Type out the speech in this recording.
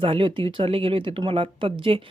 झाले होते, विचारले गेले होते. तुम्हाला आत्ताच जे.